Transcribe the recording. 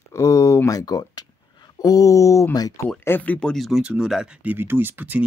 Oh my God. Oh my God. Everybody's going to know that Davido is putting